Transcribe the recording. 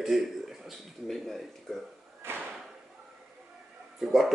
Det ved jeg faktisk ikke. Det mener jeg ikke, de gør. Det kunne godt.